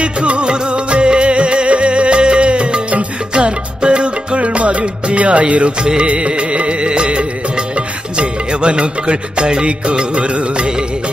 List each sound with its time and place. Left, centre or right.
0.0 s music: right